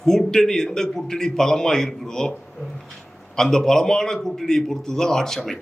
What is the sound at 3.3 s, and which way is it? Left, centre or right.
A man's voice, centre.